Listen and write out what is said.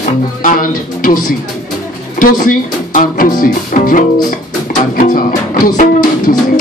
And Tosin. Tosin and Tosin, drums and guitar. Tosin and Tosin.